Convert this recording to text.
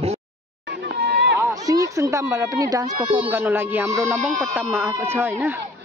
सिङ्गिक सिङतामबाट पनि dance perform गर्नु लागि हाम्रो नबङ पट्टाममा आएको छ हैन।